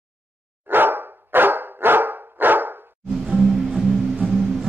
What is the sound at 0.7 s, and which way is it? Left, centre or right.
Dog, right.